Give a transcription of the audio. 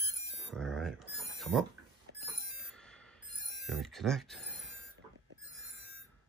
All right, come up. Gonna connect.